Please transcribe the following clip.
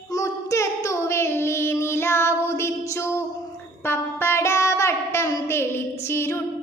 മുറ്റത്തു വെള്ളി നിലാവുദിച്ചു, പപ്പടവട്ടം തെളിച്ചിരുട്ട.